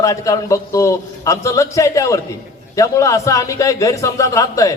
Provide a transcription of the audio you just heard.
राजकारण बघतो, आमचं लक्ष आहे त्यावरती. त्यामुळं असं आम्ही काही गैरसमजात राहत नाही.